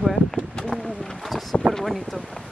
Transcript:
Ver, esto es súper bonito.